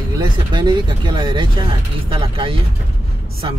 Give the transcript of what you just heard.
Iglesia Benedict, aquí a la derecha, aquí está la calle San